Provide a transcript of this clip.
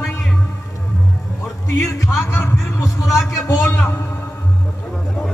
नहीं है। और तीर खाकर फिर मुस्कुरा के बोलना।